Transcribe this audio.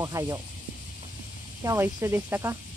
おはよう。今日は一緒でしたか？